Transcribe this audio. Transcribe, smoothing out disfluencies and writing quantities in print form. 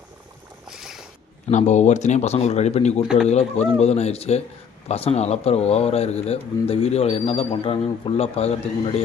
நம்ம ஒவ்வொருத்தனையும் பசங்களை ரெடி பண்ணி கூட்டு வரதுக்குள்ள போதும் போதும்னு ஆயிடுச்சு. பசங்க அலப்பறை ஓவராக இருக்குது. இந்த வீடியோவில் என்ன தான் பண்ணுறாங்கன்னு ஃபுல்லாக பார்க்கறதுக்கு முன்னாடி.